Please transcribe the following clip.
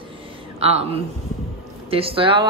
Te estoy.